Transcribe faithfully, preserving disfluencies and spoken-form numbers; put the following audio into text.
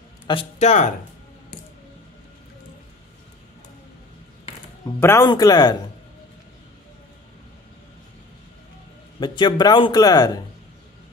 Star. Brown colour. बच्चों brown colour.